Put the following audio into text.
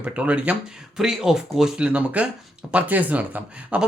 Petrol അടിക്കാം. Free of കോസ്റ്റിൽ നമുക്ക് purchase നടത്താം. അപ്പം.